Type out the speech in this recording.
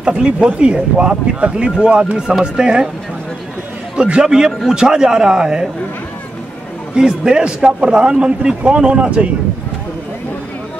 तकलीफ होती है, तो आपकी तकलीफ वो आदमी समझते हैं। तो जब ये पूछा जा रहा है कि इस देश का प्रधानमंत्री कौन होना चाहिए,